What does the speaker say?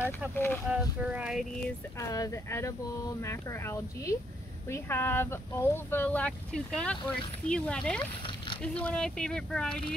A couple of varieties of edible macroalgae. We have Ulva lactuca, or sea lettuce. This is one of my favorite varieties.